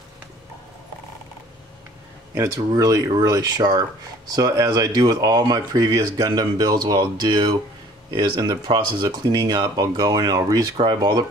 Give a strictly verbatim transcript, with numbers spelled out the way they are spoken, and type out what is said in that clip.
And it's really, really sharp. So as I do with all my previous Gundam builds, what I'll do is in the process of cleaning up, I'll go in and I'll rescribe all the